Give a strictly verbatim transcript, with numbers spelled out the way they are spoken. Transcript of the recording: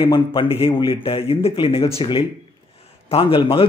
அம்மன் பண்டிகை உள்ளிட்ட இந்துக்களின் நிகழ்ச்சிகளில் தாங்கள் மகிழ்ச்சி.